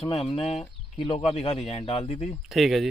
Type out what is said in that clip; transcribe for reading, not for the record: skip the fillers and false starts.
इसमें हमने किलो का बीघा रिजेंट डाल दी थी। ठीक है जी।